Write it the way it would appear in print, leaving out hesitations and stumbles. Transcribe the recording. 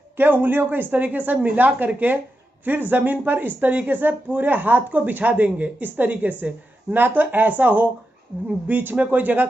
कि उंगलियों को इस तरीके से मिला करके फिर ज़मीन पर इस तरीके से पूरे हाथ को बिछा देंगे इस तरीके से। ना तो ऐसा हो बीच में कोई जगह।